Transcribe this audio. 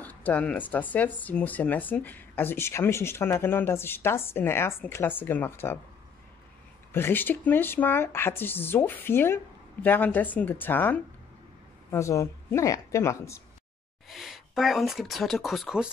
Dann ist das jetzt, sie muss hier messen. Also ich kann mich nicht dran erinnern, dass ich das in der ersten Klasse gemacht habe. Berichtigt mich mal, hat sich so viel währenddessen getan? Also, naja, wir machen's. Bei uns gibt's heute Couscous.